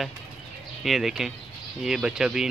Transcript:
ये देखें, ये बच्चा भी।